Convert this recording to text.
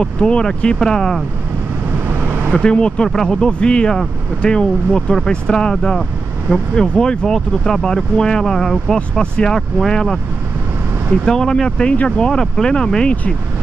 Motor aqui para... Eu tenho motor para rodovia, eu tenho motor para estrada, eu vou e volto do trabalho com ela, eu posso passear com ela. Então ela me atende agora plenamente.